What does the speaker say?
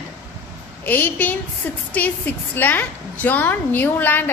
1866இல் John Newland.